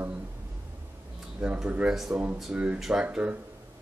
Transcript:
Then I progressed on to tractor.